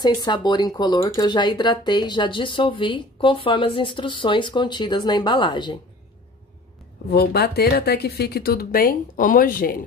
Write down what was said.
Sem sabor incolor que eu já hidratei e já dissolvi conforme as instruções contidas na embalagem. Vou bater até que fique tudo bem homogêneo.